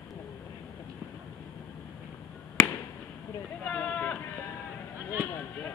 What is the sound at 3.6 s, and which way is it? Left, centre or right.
Sheep, centre.